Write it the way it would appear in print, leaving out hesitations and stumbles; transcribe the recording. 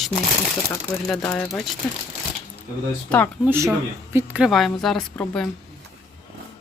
Ось отак виглядає, бачите? Так, ну що, відкриваємо, зараз спробуємо.